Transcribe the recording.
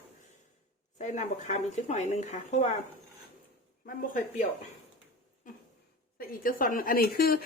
ใส่น้ำบักขามอีกจักหน่อยหนึงค่ะ เพราะว่า มันบ่ค่อยเปรี้ยว ใส่อีกจักซอนหนึ่งอันนี้คือ